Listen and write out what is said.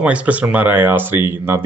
Vice പ്രസിഡന്റുമാരായ ശ്രീ.